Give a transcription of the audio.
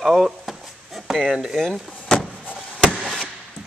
Out and in.